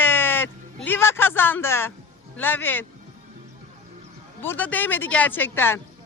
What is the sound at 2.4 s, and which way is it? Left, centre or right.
Speech, centre.